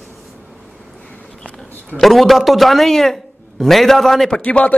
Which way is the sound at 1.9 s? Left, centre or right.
Centre.